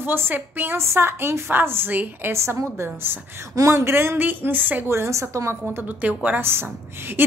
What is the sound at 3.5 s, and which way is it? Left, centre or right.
Speech, right.